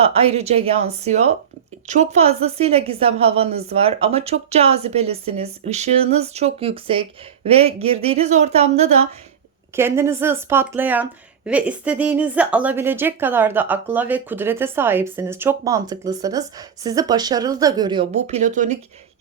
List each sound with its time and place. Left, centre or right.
0.0 s a woman's voice: centre
9.7 s speech: centre; by 18.8 s right